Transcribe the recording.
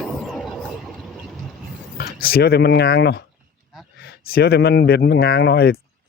เสียวแต่มันง้างเนาะ เสียวแต่มันเบ็ดมันง้างเนาะไอ้